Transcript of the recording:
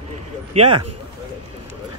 Yeah.